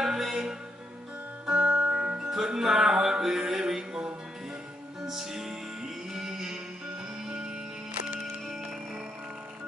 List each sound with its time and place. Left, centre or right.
0.0 s music: centre
1.4 s music: centre